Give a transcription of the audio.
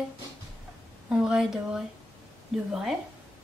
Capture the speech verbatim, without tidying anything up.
En vrai, de vrai. De vrai.